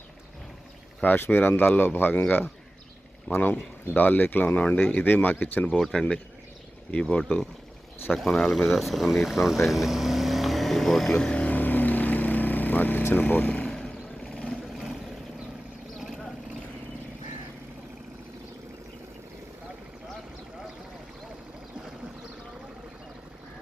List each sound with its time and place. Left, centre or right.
1.0 s speech: left
3.5 s speech: left
5.6 s speech: centre
8.1 s speech: centre
8.4 s speech: centre
11.1 s vehicle: centre
11.5 s vehicle: left
13.7 s vehicle: centre
14.5 s vehicle: centre
16.0 s vehicle: centre